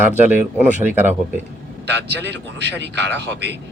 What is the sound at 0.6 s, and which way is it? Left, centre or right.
Speech, right.